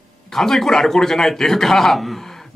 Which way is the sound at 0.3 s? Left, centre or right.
Centre.